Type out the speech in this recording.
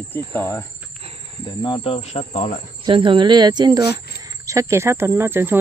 Chỉ tỏ để nó cho sát tỏ lại. Thường thường cái này trên đó sát kể sát tuần nó thường thường.